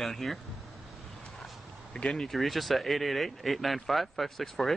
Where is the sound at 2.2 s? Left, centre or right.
Centre.